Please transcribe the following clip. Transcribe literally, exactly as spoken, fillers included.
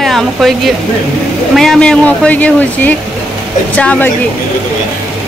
ꯃꯌꯥꯝ ꯑꯩꯈꯣꯏꯒꯤ ꯃꯌꯥꯝ ꯌꯦꯡꯉꯣ ꯑꯩꯈꯣꯏꯒꯤ ꯍꯧꯖꯤꯛ ꯆꯥꯕꯒꯤ।